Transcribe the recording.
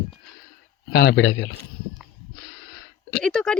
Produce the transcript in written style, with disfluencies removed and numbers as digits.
કાના પીડા પેલું. એ તો.